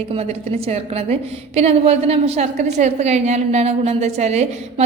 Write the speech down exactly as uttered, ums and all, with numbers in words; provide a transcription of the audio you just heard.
മധുരത്തിന് ചേർക്കണത്. പിന്നെ അതുപോലെ തന്നെ നമ്മൾ ശർക്കര ചേർത്ത് കഴിഞ്ഞാൽ ഉണ്ടാകുന്ന ഗുണം എന്താ വെച്ചാൽ.